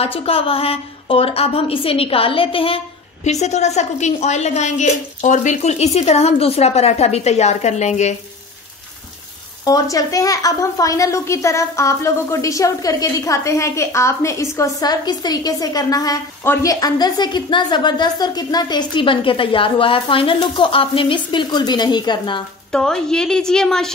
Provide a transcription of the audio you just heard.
आ चुका हुआ है और अब हम इसे निकाल लेते हैं। फिर से थोड़ा सा कुकिंग ऑयल लगाएंगे और बिल्कुल इसी तरह हम दूसरा पराठा भी तैयार कर लेंगे। और चलते हैं अब हम फाइनल लुक की तरफ। आप लोगों को डिश आउट करके दिखाते हैं कि आपने इसको सर्व किस तरीके से करना है और ये अंदर से कितना जबरदस्त और कितना टेस्टी बन के तैयार हुआ है। फाइनल लुक को आपने मिस बिल्कुल भी नहीं करना। तो ये लीजिए।